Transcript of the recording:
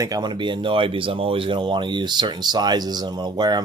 Think I'm going to be annoyed because I'm always going to want to use certain sizes and I'm going to wear them.